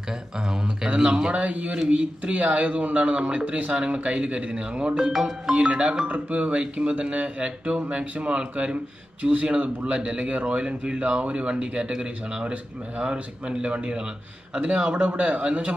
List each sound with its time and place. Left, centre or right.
0.9 s speech: right
1.3 s speech: right
1.7 s speech: right
4.9 s speech: centre
5.2 s speech: right
13.0 s speech: right
15.0 s speech: right